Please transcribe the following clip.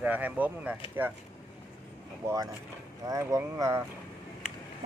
R24 luôn nè, thấy chưa? Bò nè. Đấy, quấn.